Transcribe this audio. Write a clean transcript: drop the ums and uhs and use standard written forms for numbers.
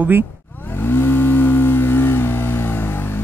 भी।